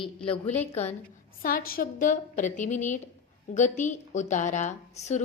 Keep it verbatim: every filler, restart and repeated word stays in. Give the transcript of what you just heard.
लघुलेखन, साठ शब्द प्रति मिनिट, गती उतारा सुरू.